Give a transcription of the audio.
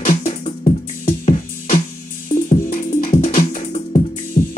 (no speech)